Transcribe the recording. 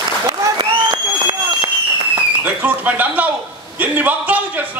Recruitment అన్నావు, ఎన్ని వాగ్దానాలు చేసినావు.